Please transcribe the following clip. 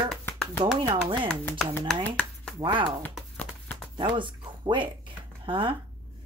Going all in, Gemini. Wow. That was quick, huh?